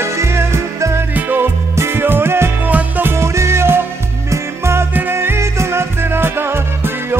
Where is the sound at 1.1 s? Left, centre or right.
Right.